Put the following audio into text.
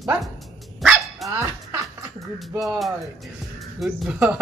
Good boy, good boy.